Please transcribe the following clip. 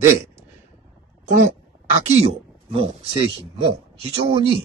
で、このアキーオの製品も非常に